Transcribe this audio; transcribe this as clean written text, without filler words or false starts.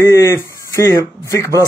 فيك بلاصة.